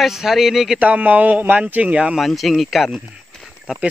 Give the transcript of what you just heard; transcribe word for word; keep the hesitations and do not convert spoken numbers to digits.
Guys, hari ini kita mau mancing ya, mancing ikan. Tapi